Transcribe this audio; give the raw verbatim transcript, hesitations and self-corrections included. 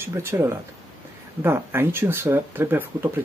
Și pe celălalt. Da, aici însă trebuie făcut o